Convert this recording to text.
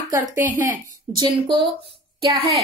करते हैं, जिनको क्या है?